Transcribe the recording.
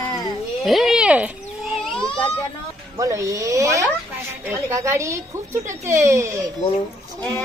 Liquor যেন বলো, এ একা গাড়ি খুব ছুটেছে। বলো।